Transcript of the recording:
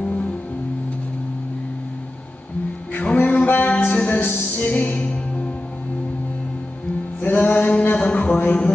Coming back to the city that I never quite.